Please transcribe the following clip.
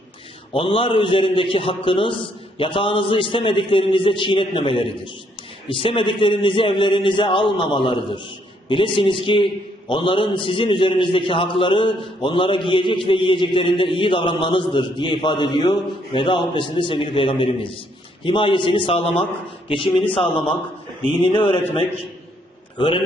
Onlar üzerindeki hakkınız yatağınızı istemediklerinize çiğnetmemeleridir. İstemediklerinizi evlerinize almamalarıdır. Bilesiniz ki onların sizin üzerinizdeki hakları onlara giyecek ve yiyeceklerinde iyi davranmanızdır diye ifade ediyor veda hutbesinde sevgili Peygamberimiz. Himayesini sağlamak, geçimini sağlamak, dinini öğretmek,